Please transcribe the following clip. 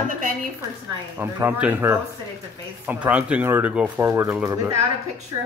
The menu for tonight. I'm prompting her. Posted it to Facebook. I'm prompting her to go forward a little bit. Without a picture.